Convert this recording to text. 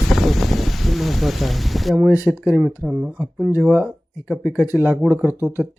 होत. हे महत्त्वाचं आहे. त्यामुळे शेतकरी मित्रांनो, आपण जेव्हा एका पिकाची लागवड करतो तर.